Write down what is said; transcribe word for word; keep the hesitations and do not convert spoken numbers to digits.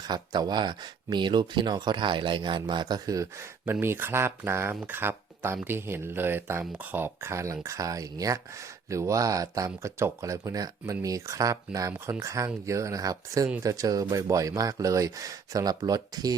ครับ แต่ว่ามีรูปที่น้องเขาถ่ายรายงานมาก็คือ มันมีคราบน้ำครับ ตามที่เห็นเลยตามขอบคานหลังคาอย่างเงี้ย หรือว่าตามกระจกอะไรพวกเนี้ยมันมีคราบน้ำค่อนข้างเยอะนะครับ ซึ่งจะเจอบ่อยๆมากเลยสำหรับรถที่